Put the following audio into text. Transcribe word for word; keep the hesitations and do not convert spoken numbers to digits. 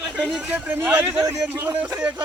প্রেমিককে প্রেমীবাজ করে দিয়েছি বলে সে।